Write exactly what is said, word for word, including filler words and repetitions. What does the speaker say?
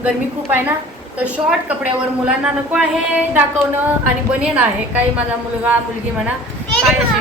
गरमी खूप आहे ना, तर शॉर्ट कपड्यावर मुलांना नको आहे दाखवणं आणि बनेन आहे काही माझा मुलगा मुलगी म्हणा काय अशी.